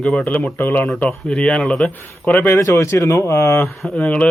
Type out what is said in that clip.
ഇൻക്യുബേറ്ററിലെ മുട്ടകളാണ് കേട്ടോ വിരിയാനുള്ളത്. കുറേ പേര് ചോദിച്ചിരുന്നു, നിങ്ങൾ